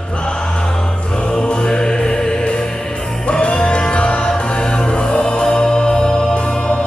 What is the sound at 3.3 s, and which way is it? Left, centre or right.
Music, left.